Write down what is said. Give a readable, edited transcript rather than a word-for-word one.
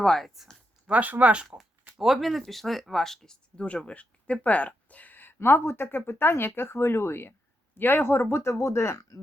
Важко. Обміни пішли важкість. Дуже важкі. Тепер, мабуть, таке питання, яке хвилює. Я його робити буду.